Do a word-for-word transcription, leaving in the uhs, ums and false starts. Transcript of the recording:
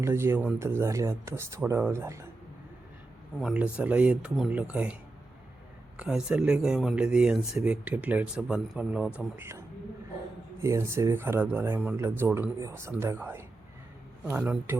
म्हणलं जेवण तर झाले, आत्ताच थोडा वेळ झाला. म्हणलं चला येतो. म्हणलं काय काय चाललंय काय? म्हणलं ते N C B एक लाईटचं बंद पडलं होतं. म्हटलं ते N C B खराब झालं आहे, म्हटलं जोडून घेऊ संध्याकाळी आणून ठेव.